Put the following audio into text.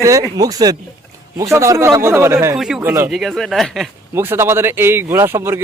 মুকসেদ, মুকসেদ আমার কথা বলতে পারে। হ্যাঁ, খুশি খুশি, ঠিক আছে না? মুকসেদ আমাদের এই ঘোড়া সম্পর্কে।